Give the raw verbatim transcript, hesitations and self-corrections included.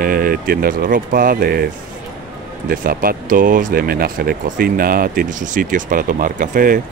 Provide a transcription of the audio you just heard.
Tiendas de ropa, de, de zapatos, de menaje de cocina, tiene sus sitios para tomar café.